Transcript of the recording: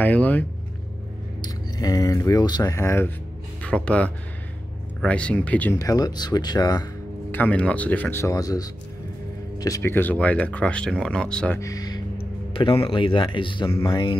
Halo, and we also have proper racing pigeon pellets, which come in lots of different sizes just because of the way they're crushed and whatnot. So predominantly that is the main